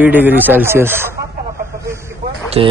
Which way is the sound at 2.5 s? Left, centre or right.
Centre.